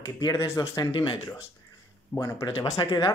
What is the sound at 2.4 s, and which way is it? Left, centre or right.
Speech, left.